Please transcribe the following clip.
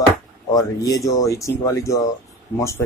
और ये जो हीटसिंक वाली जो मॉसफेट।